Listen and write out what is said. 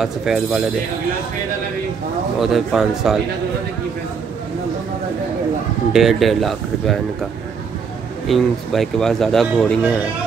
सफ़ेद वाले दे उधर 5 साल, 1.5-1.5 लाख रुपया इनका। इन भाई के पास ज़्यादा घोड़ियाँ हैं।